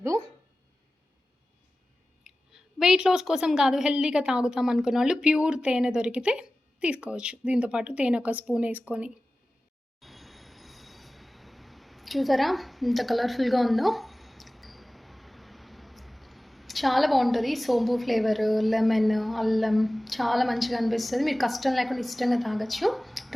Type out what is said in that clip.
Weight loss కోసం కాదు, హెల్తీగా తాగుతాం అనుకున్న వాళ్ళు ప్యూర్ తేనె దొరికితే తీసుకోవచ్చు. దీంతోపాటు తేనె ఒక స్పూన్ వేసుకొని చూసారా ఎంత కలర్ఫుల్గా ఉందో, చాలా బాగుంటుంది. సోంపు ఫ్లేవర్, లెమన్, అల్లం చాలా మంచిగా అనిపిస్తుంది. మీరు కష్టం లేకుండా ఇష్టంగా తాగొచ్చు.